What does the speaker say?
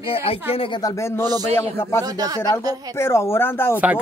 Hay quienes que tal vez no los veíamos capaces de hacer algo, pero ahora han dado todo.